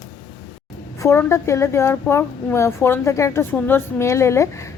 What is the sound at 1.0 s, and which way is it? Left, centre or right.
A woman's voice, centre.